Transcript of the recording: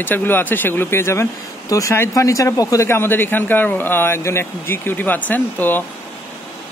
ফার্নিচারগুলো আছে সেগুলো পেয়ে যাবেন। তো শাহিদ ফার্নিচারের পক্ষ থেকে আমাদের এখানকার একজন এক্সিকিউটিভ আছেন, তো।